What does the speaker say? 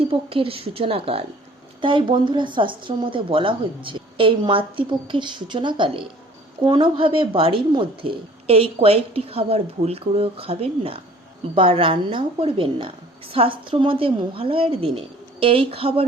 মাতৃপক্ষের সূচনাকাল। তাই বন্ধুরা, শাস্ত্রমতে বলা হচ্ছে এই মাতৃপক্ষের সূচনাকালে কোনোভাবে বাড়ির মধ্যে এই কয়েকটি খাবার ভুল করেও খাবেন না বা রান্নাও করবেন না। শাস্ত্রমতে মহালয়ের দিনে এই খাবার।